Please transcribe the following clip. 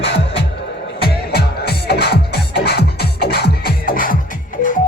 (no speech)